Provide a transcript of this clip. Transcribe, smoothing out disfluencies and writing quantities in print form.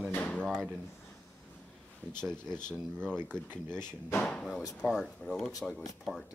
And riding. It's in really good condition when it was parked, but it looks like it was parked.